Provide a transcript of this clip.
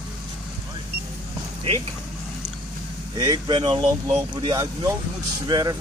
Ik? Ik ben een landloper die uit nood moet zwerven.